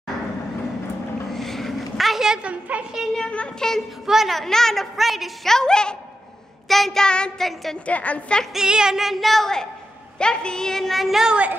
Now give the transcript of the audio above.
I have some passion in my pants, but I'm not afraid to show it. Dun dun dun dun dun. I'm sexy and I know it. Sexy and I know it.